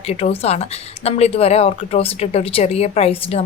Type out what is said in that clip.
Orchid rose ആണ്. നമ്മളിതുവരെ orchid rose ഇട്ടിട്ട് ഒരു ചെറിയ പ്രൈസിന്.